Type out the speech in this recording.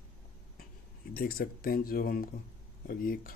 देख सकते हैं जो हमको। और ये।